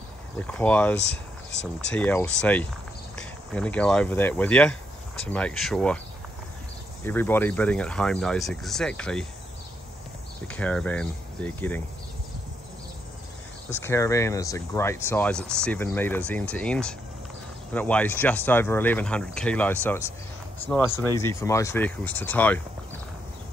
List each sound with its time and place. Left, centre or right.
0.4 s speech: centre
0.9 s speech: left
2.0 s speech: centre
7.1 s speech: centre
10.5 s speech: centre
13.7 s speech: centre